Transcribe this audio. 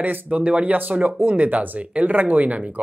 donde varía solo un detalle, el rango dinámico.